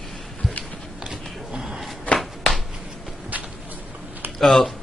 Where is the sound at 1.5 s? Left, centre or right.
Centre.